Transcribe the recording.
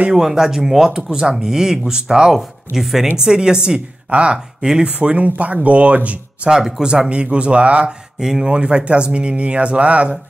Andar de moto com os amigos, tal. Diferente seria se, ah, ele foi num pagode, sabe? Com os amigos lá, e onde vai ter as menininhas lá.